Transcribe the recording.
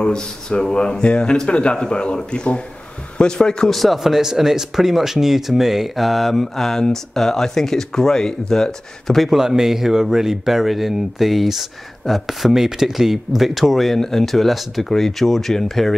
So and it's been adapted by a lot of people. Well, it's very cool stuff, and it's pretty much new to me, and I think it's great that for people like me who are really buried in these, for me particularly Victorian and to a lesser degree Georgian period.